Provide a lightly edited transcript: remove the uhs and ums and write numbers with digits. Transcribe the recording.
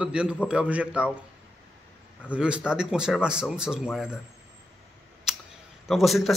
Dentro do papel vegetal. Para ver o estado de conservação dessas moedas. Então você que está